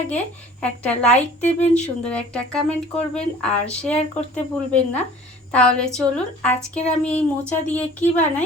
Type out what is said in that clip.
আগে একটা লাইক দেবেন, সুন্দর একটা কমেন্ট করবেন আর শেয়ার করতে ভুলবেন না। তাহলে চলুন আজকের আমি এই মোচা দিয়ে কি বানাই।